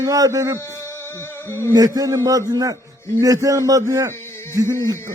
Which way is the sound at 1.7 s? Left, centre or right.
Right.